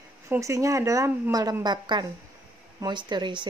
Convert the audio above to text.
Fungsinya adalah melembabkan, moisturizing.